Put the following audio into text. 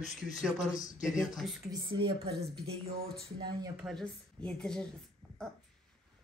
Bisküvisi yaparız, geri Bebek yatar. bisküvisi yaparız. Bir de yoğurt falan yaparız. Yediririz.